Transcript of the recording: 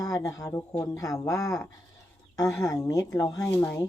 าตินะคะ ทุกคนถามว่า อาหารเม็ดเราให้ไหม